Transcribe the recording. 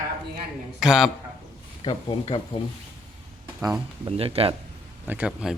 ครับ มีงานหยัง ครับ ครับผม ครับผม เอาบรรยากาศนะครับให้